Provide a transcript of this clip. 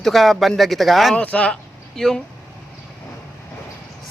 Ito ka banda gitagaan. Oo, sa yung.